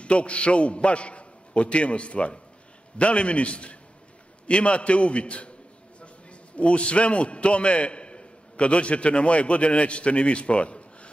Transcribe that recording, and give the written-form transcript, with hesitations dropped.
Talk show baš o tim stvarima. Da li, ministre, imate uvid u svemu tome? Kad dođete na moje godine, nećete ni vi spavati.